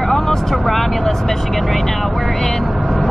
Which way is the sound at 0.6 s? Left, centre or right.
Centre.